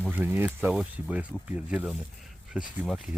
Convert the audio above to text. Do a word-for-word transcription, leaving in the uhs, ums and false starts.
Może nie jest w całości, bo jest upierdzielony przez ślimaki.